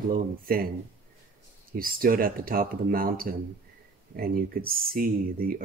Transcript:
Glowing thing. You stood at the top of the mountain and you could see the